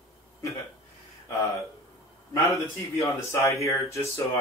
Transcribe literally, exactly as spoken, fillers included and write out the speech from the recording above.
uh, mounted the T V on the side here just so